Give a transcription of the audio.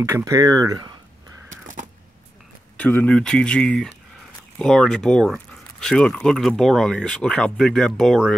Compared to the new TG large bore. See, look at the bore on these. Look how big that bore